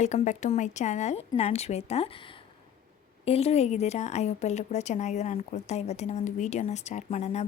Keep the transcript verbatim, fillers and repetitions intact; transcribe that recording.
Welcome back to my channel. ನಾನು ಶ್ವೇತಾ. ಎಲ್ಲರೂ ಹೇಗಿದ್ದೀರಾ? I hope ಎಲ್ಲರೂ ಕೂಡ ಚೆನ್ನಾಗಿದ್ದೀರಾ ಅಂದ್ಕೊಳ್ತಾ ಇವತ್ತಿನ ಒಂದು ವೀಡಿಯೋನ ಸ್ಟಾರ್ಟ್ ಮಾಡೋಣ.